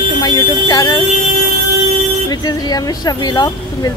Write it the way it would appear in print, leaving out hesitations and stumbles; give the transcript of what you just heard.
To my YouTube channel, which is Riya Mishra Vlog. तो मिलते।